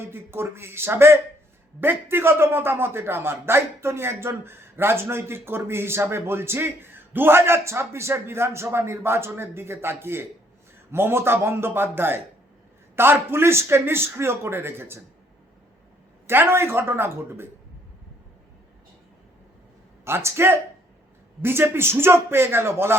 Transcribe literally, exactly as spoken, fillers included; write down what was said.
কর্মী হিসাবে, ব্যক্তিগত মতামত এটা আমার, দায়িত্ব নিয়ে একজন রাজনৈতিক কর্মী হিসাবে বলছি, দু হাজার ছাব্বিশের বিধানসভা নির্বাচনের দিকে তাকিয়ে মমতা বন্দ্যোপাধ্যায় তার পুলিশকে নিষ্ক্রিয় করে রেখেছেন। কেন এই ঘটনা ঘটবে? আজকে বিজেপি সুযোগ পেয়ে গেল বলা।